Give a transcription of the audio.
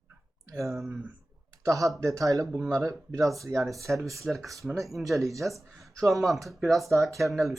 Daha detaylı bunları biraz, yani servisler kısmını inceleyeceğiz. Şu an mantık biraz daha kernel.